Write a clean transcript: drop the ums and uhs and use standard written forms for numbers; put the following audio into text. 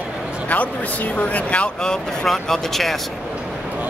out of the receiver and out of the front of the chassis.